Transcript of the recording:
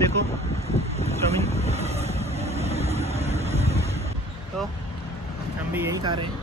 देखो चाउमीन, तो हम भी यही खा रहे हैं।